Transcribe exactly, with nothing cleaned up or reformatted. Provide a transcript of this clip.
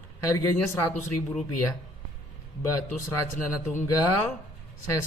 Harganya seratus ribu rupiah. Batu serat cendana tunggal, size.